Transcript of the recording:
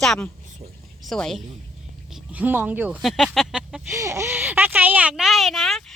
จำ สวย มองอยู่ ถ้าใครอยากได้นะ